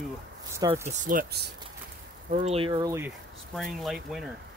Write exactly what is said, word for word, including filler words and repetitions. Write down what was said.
Start the slips early, early spring, late winter.